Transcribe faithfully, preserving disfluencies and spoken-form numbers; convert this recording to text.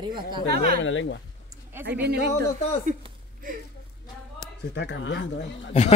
Te duerme la lengua. Ahí viene Víctor. ¿Dónde estás? Se está cambiando, eh.